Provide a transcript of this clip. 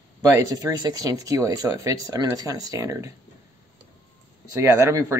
But it's a 3/16 keyway, so it fits. I mean, that's kind of standard. So yeah, that'll be pretty